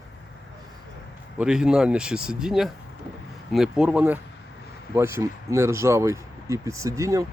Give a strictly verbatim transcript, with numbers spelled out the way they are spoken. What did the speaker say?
Оригінальне ще сидіння, не порване. Бачимо, не ржавий і під сидінням.